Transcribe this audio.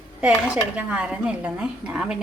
തേങ്ങ ശരിക്കും അരഞ്ഞില്ലെന്നേ. ഞാൻ പിന്നെ.